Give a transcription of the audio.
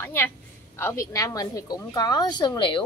Nha. Ở Việt Nam mình thì cũng có sơn liễu.